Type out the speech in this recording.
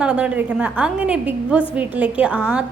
നടന്നുകൊണ്ടിരിക്കുന്നത്. അങ്ങനെ big boss വീട്ടിലേക്ക്.